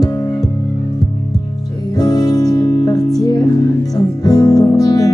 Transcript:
J'ai envie de partir, tant pis pour.